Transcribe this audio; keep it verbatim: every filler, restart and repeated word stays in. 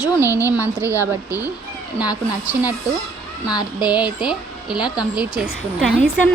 నేనే మంత్రి కాబట్టి నాకు నచ్చినట్టు నా డే అయితే ఇలా కంప్లీట్ చేసుకున్నాను. కనీసం.